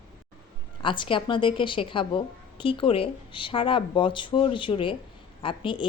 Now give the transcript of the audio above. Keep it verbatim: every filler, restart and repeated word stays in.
আজকে আপনাদেরকে শেখাবো কি করে সারা বছর জুড়ে আপনি।